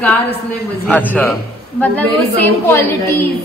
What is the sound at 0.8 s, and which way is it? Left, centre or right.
Speech, centre.